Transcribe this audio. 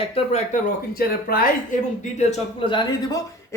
একটার পর একটা রকিং চেয়ারের প্রাইস এবং ডিটেলস সবগুলো জানিয়ে দিব।